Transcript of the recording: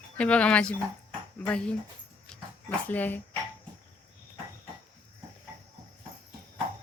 हे बघा, माझी बहीण बसली आहे.